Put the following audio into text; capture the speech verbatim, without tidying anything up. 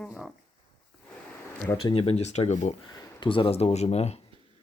No. Raczej nie będzie z czego, bo tu zaraz dołożymy.